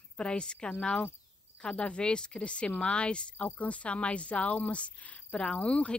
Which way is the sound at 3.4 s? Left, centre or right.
Left.